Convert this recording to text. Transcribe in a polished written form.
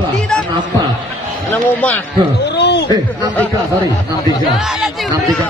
6-4. Nang omah. 6-3, sorry, 6-3. 6-3.